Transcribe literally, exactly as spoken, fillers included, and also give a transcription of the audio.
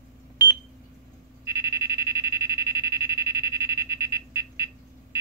(no speech)